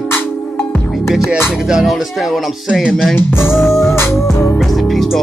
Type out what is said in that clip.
These bitch ass niggas don't understand what I'm saying, man. Rest in peace to